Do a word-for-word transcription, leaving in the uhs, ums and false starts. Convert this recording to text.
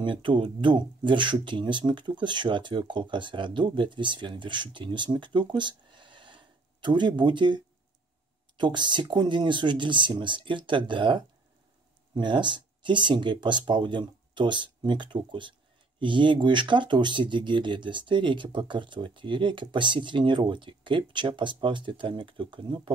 Metu du viršutinius mygtukus, šiuo atveju kol kas yra du, bet vis vien viršutinius mygtukus, turi būti toks sekundinis uždelsimas ir tada mes teisingai paspaudėm tos mygtukus. Jeigu iš karto užsidegė ledas, tai reikia pakartoti ir reikia pasitreniruoti, kaip čia paspausti tą mygtuką. Nu,